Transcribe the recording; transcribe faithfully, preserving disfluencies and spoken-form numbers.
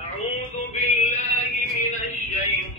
أعوذ بالله من الشيطان.